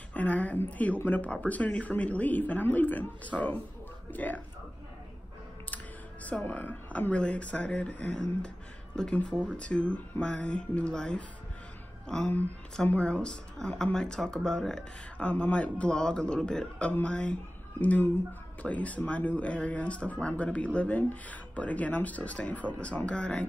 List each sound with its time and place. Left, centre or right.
0.1 s a woman's voice: left
6.2 s speech: left
9.3 s speech: centre
9.6 s speech: centre
17.7 s speech: left